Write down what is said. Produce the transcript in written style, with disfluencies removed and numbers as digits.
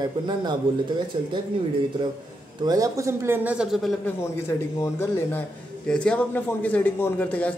करना ना भूलें। तो गाइस चलते हैं अपनी वीडियो की तरफ। तो गाइस आपको सिंपली करना है, सबसे पहले अपने फ़ोन की सेटिंग को ऑन कर लेना है। जैसे आप अपने फ़ोन की सेटिंग को ऑन करते हैं।